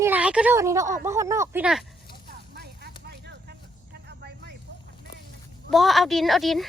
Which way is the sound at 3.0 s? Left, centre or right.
Right.